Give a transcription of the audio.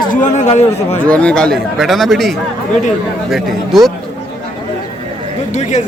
জুয়ানের গাড়ি উঠছে ভাই। জোয়ানের গালি। বেটা না বেটি? বেটি। বেটি। দুধ? দুধ 2 কেজি।